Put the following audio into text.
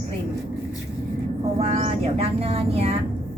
ริม เพราะว่าเดี๋ยวด้านหน้าเนี้ย